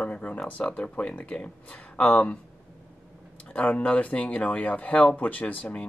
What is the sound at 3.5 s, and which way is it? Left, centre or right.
Speech, left.